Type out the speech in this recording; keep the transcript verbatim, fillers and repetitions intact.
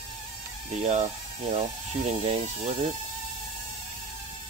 The, uh, you know, shooting games with it.